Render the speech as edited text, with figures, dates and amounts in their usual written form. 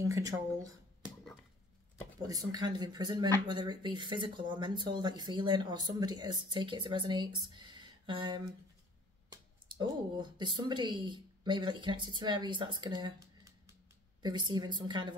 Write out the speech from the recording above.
In control. But there's some kind of imprisonment, whether it be physical or mental, that you're feeling, or somebody is. Take it as it resonates. Oh, there's somebody maybe that you're connected to, Aries, that's going to be receiving some kind of